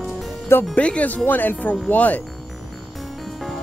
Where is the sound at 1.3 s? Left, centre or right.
Left.